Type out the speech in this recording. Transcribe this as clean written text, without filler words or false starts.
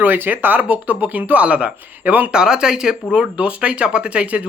রয়েছে তার বক্তব্য কিন্তু আলাদা এবং তারা চাইছে পুরো দোষটাই চাপাতে চাইছে।